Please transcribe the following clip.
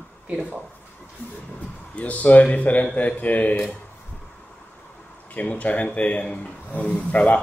Beautiful. Yo soy diferente que mucha gente en un trabajo.